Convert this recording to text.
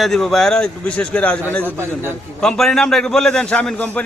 দিব ভাইরা, একটু বিশেষ করে আসবেন। এই যে দুজন কোম্পানির নামটা একটু বলে দেন, শামিন কোম্পানি।